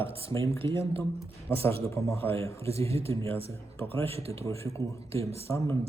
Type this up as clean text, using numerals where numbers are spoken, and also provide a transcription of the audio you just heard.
З моїм клієнтом масаж допомагає розігріти м'язи, покращити трофіку, тим самим.